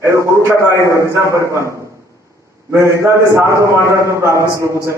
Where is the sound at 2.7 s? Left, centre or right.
Right.